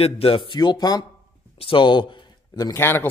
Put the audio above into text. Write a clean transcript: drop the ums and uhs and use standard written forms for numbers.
Did the fuel pump, so the mechanical